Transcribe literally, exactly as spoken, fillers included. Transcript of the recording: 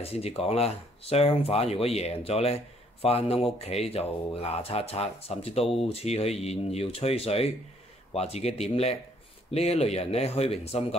先至講啦。相反，如果贏咗呢，返到屋企就牙刷刷，甚至到處去炫耀吹水，話自己點叻。呢一類人呢，虛榮心。